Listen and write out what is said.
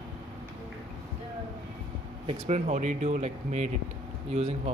Explain how did you like made it using how.